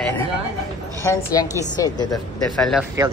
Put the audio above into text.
Hence, Yankee said that the fella failed.